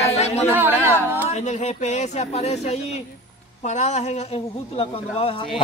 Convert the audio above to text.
En el GPS aparece ahí paradas en Jujutla cuando va a.